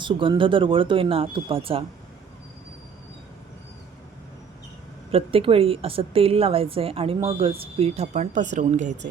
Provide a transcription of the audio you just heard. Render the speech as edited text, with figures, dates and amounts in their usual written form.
सुगंध दरवळतोय ना तुपाचा. प्रत्येक वेळी असं तेल लावायचं आहे आणि मगच पीठ आपण पसरवून घ्यायचं आहे.